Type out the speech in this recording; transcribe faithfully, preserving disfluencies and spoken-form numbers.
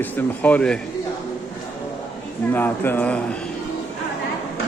Jestem chory na tę.